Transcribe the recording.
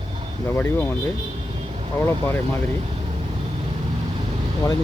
இந்த வடிவம் வந்து பவளப்பாறை மாதிரி வளைஞ்சு.